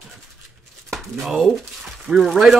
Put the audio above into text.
No. We were right